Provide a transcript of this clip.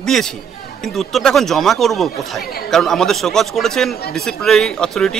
দিয়েছি, কিন্তু উত্তরটা এখন জমা করব কোথায়? কারণ আমাদের শোকজ করেছেন ডিসিপ্লিনারি অথরিটি।